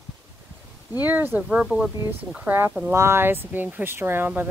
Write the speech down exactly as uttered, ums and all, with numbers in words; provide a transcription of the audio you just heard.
Years of verbal abuse and crap and lies being pushed around by the